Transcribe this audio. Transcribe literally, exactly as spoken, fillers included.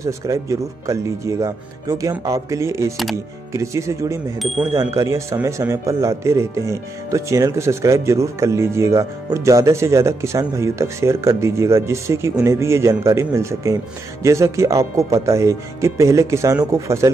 Subscribe जरूर कर लीजिएगा, क्योंकि हम आपके लिए ऐसी ही कृषि से जुड़ी महत्वपूर्ण जानकारियां समय समय पर लाते रहते हैं। तो चैनल को सब्सक्राइब जरूर कर लीजिएगा और ज़्यादा से ज़्यादा किसान भाइयों तक शेयर कर दीजिएगा, जिससे कि उन्हें भी ये जानकारी मिल सके। जैसा कि आपको पता है कि पहले किसानों को फसल।